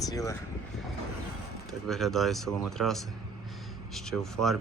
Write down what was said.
Ціле. Так виглядає село Матраси. Ще у фарбі.